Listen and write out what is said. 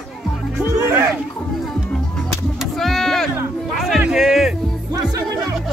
Arrêtez.